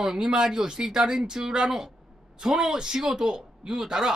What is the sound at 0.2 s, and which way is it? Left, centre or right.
Speech, right.